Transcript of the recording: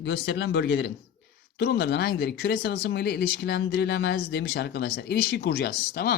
Gösterilen bölgelerin durumlarından hangileri küresel ısınma ile ilişkilendirilemez demiş arkadaşlar. İlişki kuracağız. Tamam.